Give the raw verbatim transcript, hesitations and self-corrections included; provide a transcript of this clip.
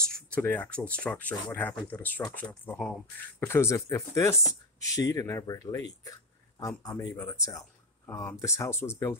to the actual structure, what happened to the structure of the home. Because if, if this sheeting ever leak, I'm, I'm able to tell. Um, this house was built